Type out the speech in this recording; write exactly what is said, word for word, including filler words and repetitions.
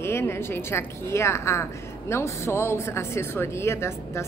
Né, gente, aqui a, a não só a assessoria das, das